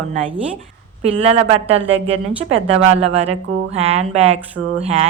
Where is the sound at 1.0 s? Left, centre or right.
Right.